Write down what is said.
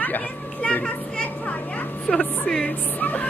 Ja, hier ist ein klares Wetter, ja? So süß.